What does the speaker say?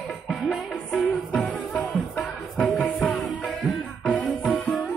Wes cukup aku.